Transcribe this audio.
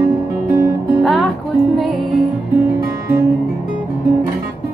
Back with me.